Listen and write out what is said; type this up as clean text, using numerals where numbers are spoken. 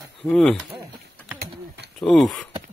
Cho.